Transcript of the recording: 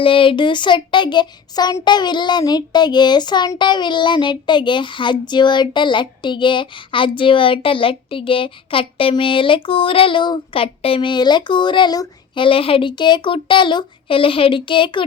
ಲೇಡು ಸೊಟ್ಟಗೆ, ಸೊಂಟವಿಲ್ಲ ನೆಟ್ಟಗೆ, ಸೊಂಟವಿಲ್ಲ ನೆಟ್ಟಗೆ, ಅಜ್ಜಿ ಓಟಲಟ್ಟಿಗೆ, ಅಜ್ಜಿ ಓಟಲಟ್ಟಿಗೆ, ಕಟ್ಟೆ ಮೇಲೆ ಕೂರಲು, ಕಟ್ಟೆ ಮೇಲೆ ಕೂರಲು, ಎಲೆ ಅಡಿಕೆ ಕುಟ್ಟಲು, ಎಲೆ ಅಡಿಕೆ.